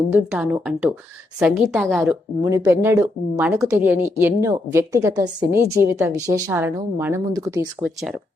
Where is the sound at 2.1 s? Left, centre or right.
Centre.